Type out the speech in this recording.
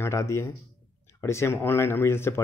हटा दिए हैं और इसे हम ऑनलाइन अमेजन से।